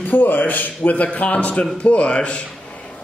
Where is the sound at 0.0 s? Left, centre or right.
Left.